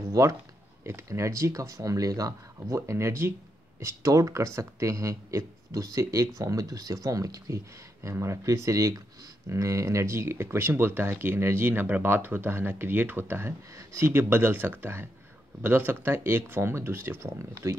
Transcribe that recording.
Work एक energy का form लेगा, वो एनर्जी स्टोर कर सकते हैं एक फॉर्म में दूसरे फॉर्म में, क्योंकि हमारा फिर से एक एनर्जी इक्वेशन बोलता है कि एनर्जी ना बर्बाद होता है ना क्रिएट होता है, सिर्फ ये बदल सकता है एक फॉर्म में दूसरे फॉर्म में। तो।